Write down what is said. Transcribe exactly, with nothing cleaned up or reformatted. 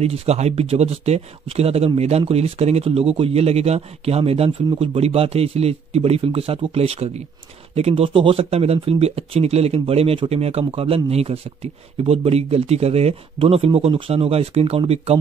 जिसका हाइप भी जबरदस्त है, उसके साथ अगर मैदान को रिलीज करेंगे तो लोगों को ये लगेगा कि हाँ मैदान फिल्म में कुछ बड़ी बात है, इसीलिए इतनी बड़ी फिल्म के साथ वो क्लैश कर रही है। लेकिन दोस्तों हो सकता है मैदान फिल्म भी अच्छी निकले, लेकिन बड़े मियाँ छोटे मियाँ का मुकाबला नहीं कर सकती। ये बहुत बड़ी गलती कर रहे हैं, दोनों फिल्मों को नुकसान होगा, स्क्रीन काउंट भी कम।